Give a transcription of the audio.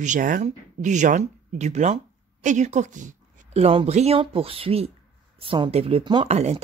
Du germe, du jaune, du blanc et d'une coquille. L'embryon poursuit son développement à l'intérieur.